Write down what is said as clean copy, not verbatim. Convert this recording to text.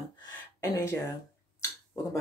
Anyways, yeah, welcome back.